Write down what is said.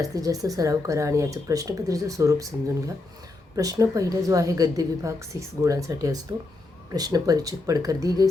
जास्तीत जास्त सराव करा आणि याचं प्रश्नपत्रिकेचं स्वरूप समजून घ्या. प्रश्न पहिला जो आहे, गद्य विभाग, 6 गुणांसाठी असतो. प्रश्न परिच्छेद पढ़कर दी गई.